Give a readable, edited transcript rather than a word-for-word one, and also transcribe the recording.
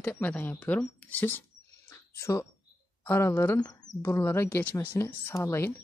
Etmeden yapıyorum. Siz şu araların buralara geçmesini sağlayın.